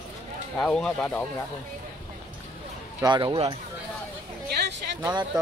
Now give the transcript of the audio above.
Bà uống hết bà đổ ra luôn. Rồi đủ rồi. Nó.